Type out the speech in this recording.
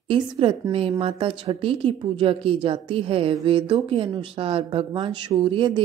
इस व्रत में माता छठी की पूजा की जाती है। वेदों के अनुसार भगवान सूर्य